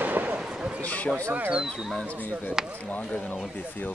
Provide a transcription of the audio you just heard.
This show sometimes reminds me that it's longer than Olympia Fields.